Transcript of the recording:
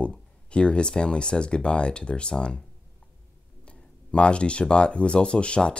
Here his family says goodbye to their son. Majdi Shabat, who was also shot